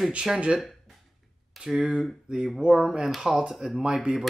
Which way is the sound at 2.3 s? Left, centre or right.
Right.